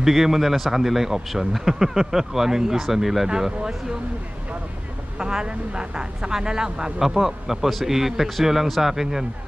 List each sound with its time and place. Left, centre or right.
0.0 s a man's voice: centre
3.3 s speech: centre
5.2 s a man's voice: right